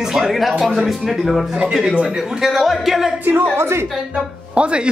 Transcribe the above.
निस्किने कि 15-20 मिनट ढिलो गर्दैछ, अति ढिलो भयो। उठेर। ओए, के एकछिन हो, अझै। अझै।